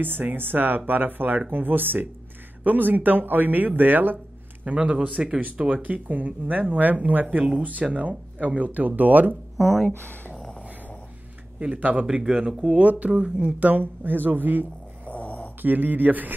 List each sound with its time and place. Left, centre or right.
0.0 s speech: right
4.6 s speech: right
9.8 s speech: left
11.6 s speech: right
12.1 s speech: centre
13.0 s speech: right
15.0 s a sound: left
15.6 s speech: right